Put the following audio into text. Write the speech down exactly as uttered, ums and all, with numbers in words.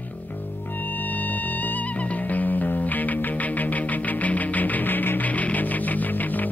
(no speech)